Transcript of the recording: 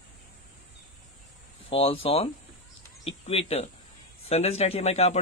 Falls on equator. Sun rays directly हमारे कहाँ?